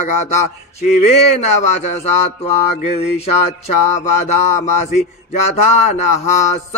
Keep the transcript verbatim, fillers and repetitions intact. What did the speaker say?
शिवेन वचसा त्वा गिरिशाच्छा वदामसि यथा नः।